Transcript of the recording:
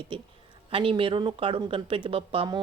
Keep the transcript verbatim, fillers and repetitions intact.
आणि मिरवणूक काढून गणपती बाप्पा.